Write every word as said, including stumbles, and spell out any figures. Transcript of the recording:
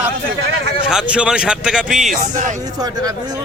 সাতশো মানে ষাট টাকা পিস। ছয় টাকা।